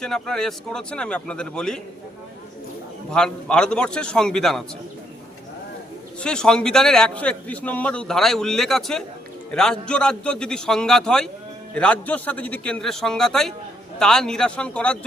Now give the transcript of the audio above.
আপনারা এস করেছেন, আমি আপনাদের বলি, ভারতবর্ষের সংবিধান আছে, সেই সংবিধানের 131 নম্বর ধারায় উল্লেখ আছে, রাজ্য রাজ্য যদি সংঘাত হয়, রাজ্যর সাথে যদি কেন্দ্রের সংঘাত হয়, তা নিরসন করার।